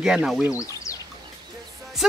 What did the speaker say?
Na wewe.